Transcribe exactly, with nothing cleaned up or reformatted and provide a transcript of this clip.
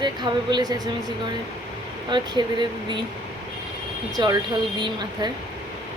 খাবে বলে চেঁচামেচি করে, আবার খেতে টেতে দিই, জল টল দিই মাথায়।